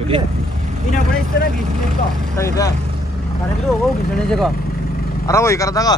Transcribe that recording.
इन्हें अपने इस तरह घिसने का। सही था। अरे तो वो घिसने से का। अरे वही कर था।